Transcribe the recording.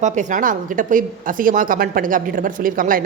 பேசுனாங்கன்னா அவங்க கிட்ட போய் அசிங்கமாக கமெண்ட் பண்ணுங்க அப்படின்ற மாதிரி சொல்லியிருக்காங்களா?